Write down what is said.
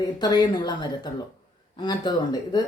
ഇത്രയും നീളം വരത്തുള്ളൂ. അങ്ങനത്തതുണ്ട്. ഇത്.